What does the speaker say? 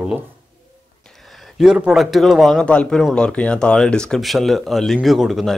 ഈ ഒരു പ്രൊഡക്റ്റുകൾ വാങ്ങാൻ താല്പര്യമുള്ളവർക്ക് ഞാൻ താഴെ ഡിസ്ക്രിപ്ഷനിൽ ലിങ്ക് കൊടുക്കുന്നതായിരിക്കും.